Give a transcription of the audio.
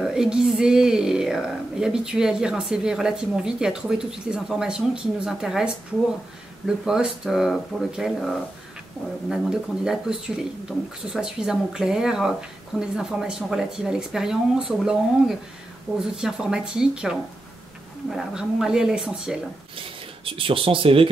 Aiguisés et habitués à lire un CV relativement vite et à trouver tout de suite les informations qui nous intéressent pour le poste pour lequel on a demandé au candidat de postuler. Donc que ce soit suffisamment clair, qu'on ait des informations relatives à l'expérience, aux langues, aux outils informatiques. Voilà, vraiment aller à l'essentiel. Sur 100 CV,